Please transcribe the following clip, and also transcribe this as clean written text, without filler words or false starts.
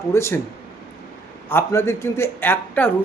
পড়েছেন, আপনাদের কিন্তু একটা।